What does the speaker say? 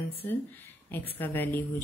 Answer, x का value हो।